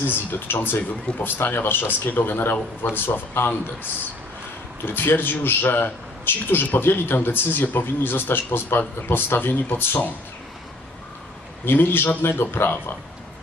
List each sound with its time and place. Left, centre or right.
0.1 s a man's voice: left
4.9 s a man's voice: left
11.6 s a man's voice: left